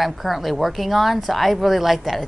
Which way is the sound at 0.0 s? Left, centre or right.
Centre.